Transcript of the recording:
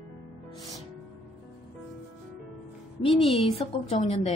미니 석곡 종류인데.